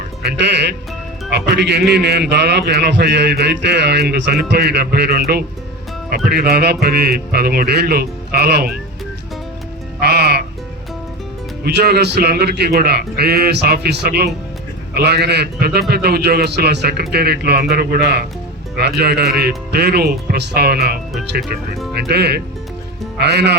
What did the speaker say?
అంటే అప్పటికి ఎన్ని, నేను దాదాపు 85 అయితే ఆయన చనిపోయి 72, అప్పటికి దాదాపు 10-13 ఏళ్ళు కాలం ఆ ఉద్యోగస్తులందరికీ కూడా ఐఏఎస్ ఆఫీసర్లు, అలాగనే పెద్ద పెద్ద ఉద్యోగస్తుల సెక్రటేరియట్లో అందరూ కూడా రాజా గారి పేరు ప్రస్తావన వచ్చేటటువంటి, అంటే ఆయన.